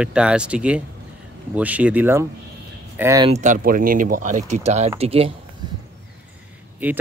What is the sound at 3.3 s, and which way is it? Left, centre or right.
Speech, right.